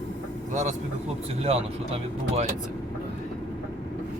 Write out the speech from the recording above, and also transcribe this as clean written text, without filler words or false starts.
Зараз піду, хлопці, гляну, що там відбувається.